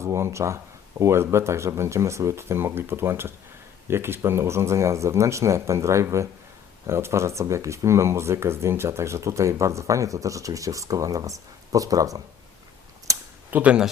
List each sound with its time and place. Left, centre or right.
0.0 s speech: right
13.1 s a sound: right
13.5 s speech: centre